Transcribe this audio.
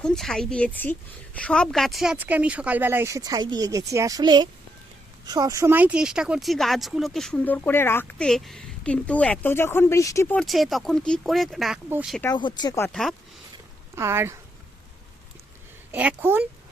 এখন ছাই দিয়েছি সব গাছে। আজকে আমি সকালবেলা এসে ছাই দিয়ে গেছি। আসলে সব সময় চেষ্টা করছি গাছগুলোকে সুন্দর করে রাখতে, কিন্তু এত যখন বৃষ্টি পড়ছে তখন কি করে রাখবো সেটাও হচ্ছে কথা। আর এখন